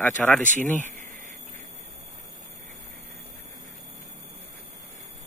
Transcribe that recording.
Acara di sini.